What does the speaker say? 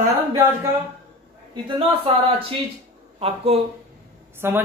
साधारण ब्याज का इतना सारा चीज आपको समझ।